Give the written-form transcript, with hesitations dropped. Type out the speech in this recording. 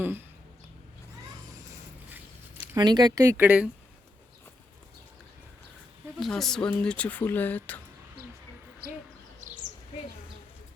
आणि काय काय इकडे जास्वंदीची फुलं आहेत.